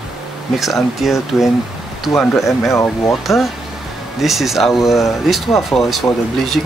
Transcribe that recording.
Mix until 200 ml of water. This is our, this two are for, is for the bleaching.